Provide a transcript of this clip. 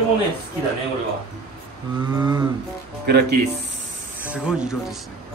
もね、好きだね、俺は。グラキリス。すごい色ですね。